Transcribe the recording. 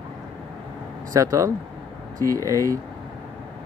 Tuttle T A.